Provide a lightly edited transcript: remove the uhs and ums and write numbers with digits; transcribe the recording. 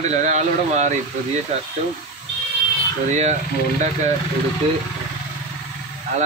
ഒരാളിവിടെ മാറി പുതിയ ഷർട്ടും പുതിയ മുണ്ടൊക്കെ ഉടുത്ത്.